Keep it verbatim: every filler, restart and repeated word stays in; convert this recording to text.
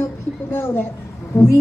People know that we.